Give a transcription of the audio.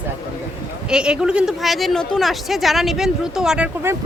এগুলো কিন্তু ভাইয়াদের নতুন আসছে, যারা নেবেন দ্রুত অর্ডার করবেন।